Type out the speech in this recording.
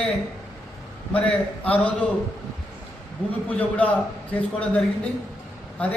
మరి ఆ రోజు భూమి పూజ కూడా చేసుకోవడం జరిగింది. అదే.